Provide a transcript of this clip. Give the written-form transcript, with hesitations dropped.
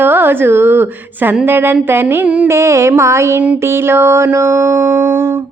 రోజు సందడంత నిండే మా ఇంటిలోను.